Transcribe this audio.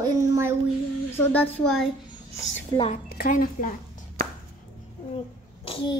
In my wheel, so that's why it's flat, kind of flat. Okay.